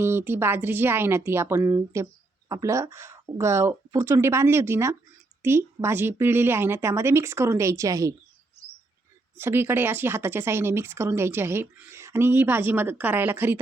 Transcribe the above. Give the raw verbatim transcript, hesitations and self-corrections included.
ती बाजरी जी आहे ना, ती आपण ते आपलं ग पुरचुंडी बांधली होती ना, ती भाजी पिळलेली आहे ना, त्यामध्ये मिक्स करून द्यायची आहे. सगळीकडे अशी हाताच्या साहाय्याने मिक्स करून द्यायची आहे. आणि ही भाजी मद करायला खरी.